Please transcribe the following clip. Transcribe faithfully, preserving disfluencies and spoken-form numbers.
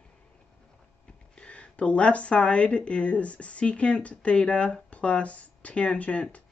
The left side is secant theta plus tangent